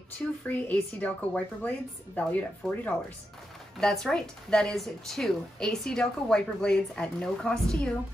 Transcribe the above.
Two free ACDelco wiper blades valued at $40. That's right, that is two ACDelco wiper blades at no cost to you.